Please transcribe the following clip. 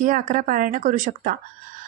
11 पारायणं करू शकता.